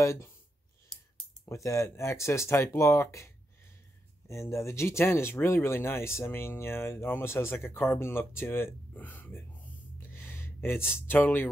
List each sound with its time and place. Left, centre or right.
0.0 s speech: left
1.4 s speech: left
4.3 s speech: left
10.1 s a sound: left
11.1 s speech: left